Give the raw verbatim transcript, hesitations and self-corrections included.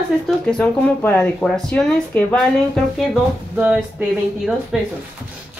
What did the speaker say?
Estos que son como para decoraciones, que valen creo que dos, dos, este, veintidós pesos.